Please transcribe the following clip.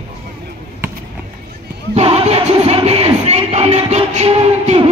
बहुत ही अच्छी सर्विस, एकदम नेट को चूमती।